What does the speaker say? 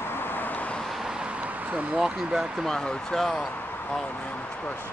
So I'm walking back to my hotel, Holiday Inn Express.